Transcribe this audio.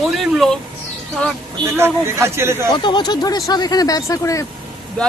গরিব লোক, তারা কোন রকম খাচ্ছে। কত বছর ধরে সব এখানে ব্যবসা করে?